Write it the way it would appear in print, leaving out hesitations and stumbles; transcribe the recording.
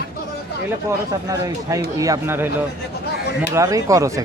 এগুলো করস আপনার ওই আপনার হইলো মুরারই করস।